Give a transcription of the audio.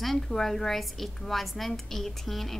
World race, it wasn't 18.